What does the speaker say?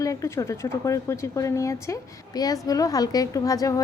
একটু ছোট ছোট করে কুচি করে নিয়েছি। পেঁয়াজগুলো হালকা একটু ভাজা হয়ে।